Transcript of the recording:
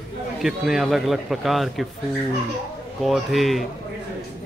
कितने अलग अलग प्रकार के फूल, पौधे।